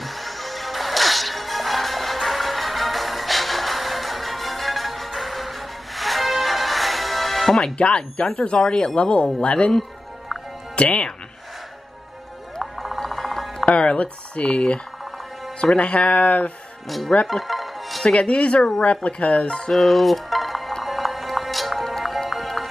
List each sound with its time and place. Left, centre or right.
0.0 s whip: centre
5.9 s music: centre
7.7 s speech: left
10.8 s speech: left
13.0 s music: centre
13.7 s speech: left
15.8 s speech: left
17.3 s music: centre
18.0 s speech: left
19.7 s stir: centre
20.8 s music: centre